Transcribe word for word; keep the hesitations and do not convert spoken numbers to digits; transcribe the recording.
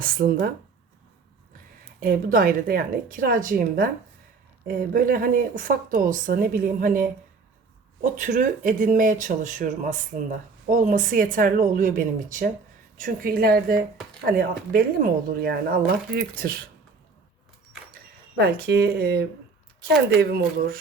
Aslında. E, bu dairede yani kiracıyım ben. E, böyle hani ufak da olsa ne bileyim hani o türü edinmeye çalışıyorum aslında. Olması yeterli oluyor benim için. Çünkü ileride hani belli mi olur yani, Allah büyüktür. Belki e, kendi evim olur.